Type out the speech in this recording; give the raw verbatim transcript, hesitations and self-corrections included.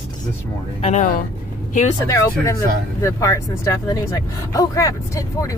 This morning. I know. He was sitting there opening the, the parts and stuff, and then he was like, oh crap, it's ten forty.